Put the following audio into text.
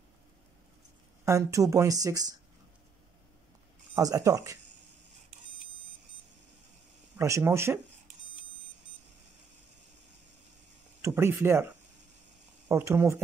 And 2.6 as a torque. Brushing motion to pre-flare or to remove.